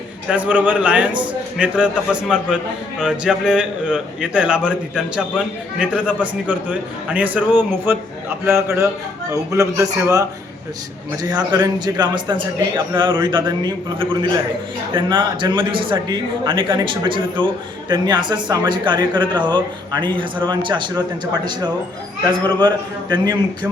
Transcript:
त्याचबरोबर लायन्स नेत्र तपासणीमार्फत जे आपले येत आहे लाभार्थी, त्यांची आपण नेत्र तपासणी करतोय आणि हे सर्व मोफत आपल्याकडं उपलब्ध सेवा म्हणजे ह्या करंजे ग्रामस्थांसाठी आपल्या रोहितदादांनी उपलब्ध करून दिले आहे. त्यांना जन्मदिवसासाठी अनेक अनेक शुभेच्छा देतो. त्यांनी असंच सामाजिक कार्य करत राहावं आणि ह्या सर्वांचे आशीर्वाद त्यांच्या पाठीशी राहो. त्याचबरोबर त्यांनी मुख्य.